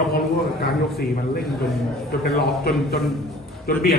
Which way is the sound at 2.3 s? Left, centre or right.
Left.